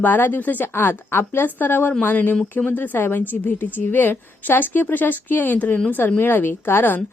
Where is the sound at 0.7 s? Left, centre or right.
Left.